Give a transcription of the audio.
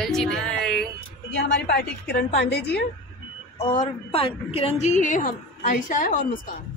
जी। ये हमारी पार्टी किरण पांडे जी है और किरण जी, ये हम आयशा है और मुस्कान।